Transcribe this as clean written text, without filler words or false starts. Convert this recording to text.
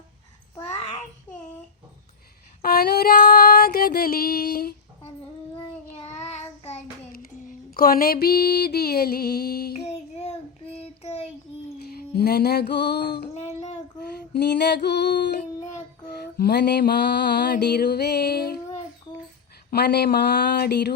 ಭಾಷೆ. ಅನುರಾಗದಲ್ಲಿ. ಅನುರಾಗದಲ್ಲಿ. ಕೊನೆ ಬೀದಿಯಲಿ. ಕರಬಿದಗಿ. ನನಗೂ. ನನಗೂ. ನಿನಗೂ. ನಿನಗೂ. ಮನೆ ಮಾಡಿರುವೆ. ನಿನಗೂ. ಮನೆ ಮಾಡಿರು.